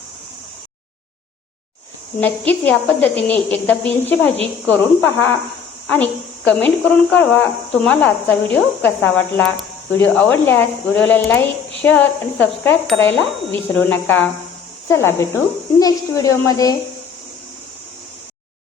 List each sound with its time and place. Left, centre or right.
2.2 s speech: centre